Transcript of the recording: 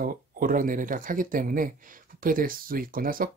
오르락내리락 하기 때문에 부패될 수 있거나 썩.